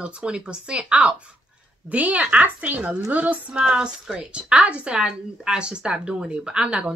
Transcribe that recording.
20% off. Then I seen a little small scratch. I just say I should stop doing it, but I'm not gonna.